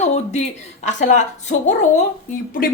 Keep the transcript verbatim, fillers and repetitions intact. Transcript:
అవుద్ది. అసలు షుగరు ఇప్పుడు.